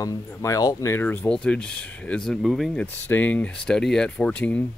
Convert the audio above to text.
My alternator's voltage isn't moving. It's staying steady at 14.